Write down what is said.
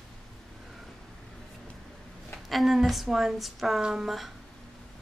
And then this one's from